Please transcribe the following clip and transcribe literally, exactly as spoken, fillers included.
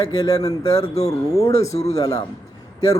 केल्यानंतर जो रोड सुरू झाला त्या.